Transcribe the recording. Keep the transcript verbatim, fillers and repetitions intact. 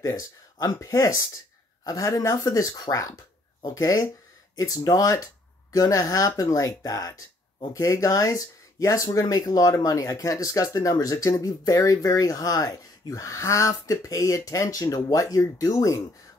This. I'm pissed. I've had enough of this crap. Okay? It's not gonna happen like that. Okay, guys? Yes, we're gonna make a lot of money. I can't discuss the numbers. It's gonna be very, very high. You have to pay attention to what you're doing.